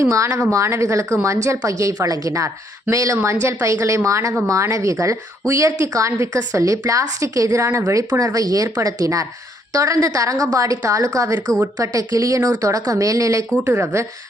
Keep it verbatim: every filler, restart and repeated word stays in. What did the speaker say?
மாணவ மாணவிகளுக்கு மஞ்சள் பையை வழங்கினார். மேலும் மஞ்சள் பைகளை மாணவ மாணவிகள் உயர்த்தி காண்பிக்க சொல்லி பிளாஸ்டிக் எதிரான விழிப்புணர்வை ஏற்படுத்தினார். தொடர்ந்து தரங்கம்பாடி தாலுகாவிற்கு உட்பட்ட கிளியனூர் தொடக்க மேல்நிலை கூட்டுறவு.